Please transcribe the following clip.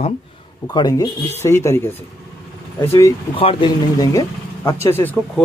हम उखाड़ेंगे अभी सही तरीके से, ऐसे भी उखाड़ नहीं देंगे, अच्छे से इसको खोल।